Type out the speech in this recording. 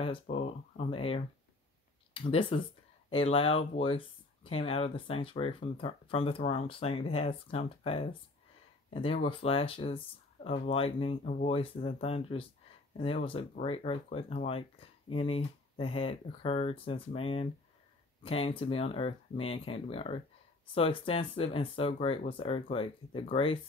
Has on the air. This is a loud voice came out of the sanctuary from the throne, saying, "It has come to pass." And there were flashes of lightning and voices and thunders, and there was a great earthquake unlike any that had occurred since man came to be on earth. Man came to be on earth. So extensive and so great was the earthquake. The grace